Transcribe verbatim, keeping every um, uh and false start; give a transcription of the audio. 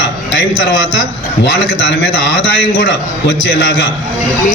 Time తర్వాత వాళ్ళకి దాని మీద ఆదాయం కూడా వచ్చేలాగా.